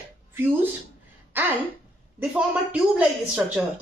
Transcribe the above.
Fused and they form a tube-like structure.